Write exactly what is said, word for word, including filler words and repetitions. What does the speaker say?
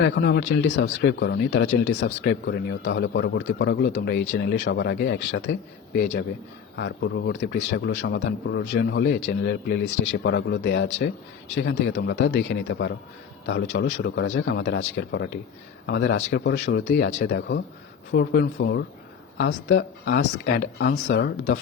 এখনও আমার চ্যানেলটি সাবস্ক্রাইব করোনি, তারা চ্যানেলটি সাবস্ক্রাইব করে নিও। তাহলে পরবর্তী পড়াগুলো তোমরা এই চ্যানেলে সবার আগে একসাথে পেয়ে যাবে। আর পূর্ববর্তী পৃষ্ঠাগুলো সমাধান প্রয়োজন হলে চ্যানেলের প্লেলিস্টে সে পড়াগুলো দেওয়া আছে, সেখান থেকে তোমরা তা দেখে নিতে পারো। তাহলে চলো শুরু করা যাক আমাদের আজকের পড়াটি। আমাদের আজকের পড়ার শুরুতেই আছে দেখো four point four, ask the ask and answer the.